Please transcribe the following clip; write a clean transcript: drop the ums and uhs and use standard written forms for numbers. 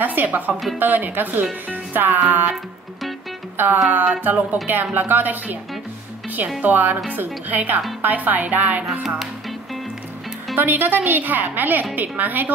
ถ้าเสียบกับคอมพิวเตอร์เนี่ยก็คือจะ ลงโปรแกรมแล้วก็จะเขียนตัวหนังสือให้กับป้ายไฟได้นะคะ ตัวนี้ก็จะมีแถบแม่เหล็กติดมาให้ด้